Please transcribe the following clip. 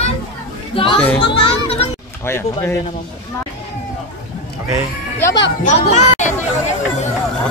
Okay. Oh, yan. Okay. Okay. Yabab.